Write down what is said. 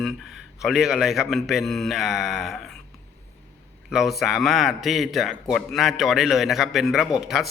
เขาเรียกอะไรครับมันเป็น เราสามารถที่จะกดหน้าจอได้เลยนะครับ เป็นระบบทัช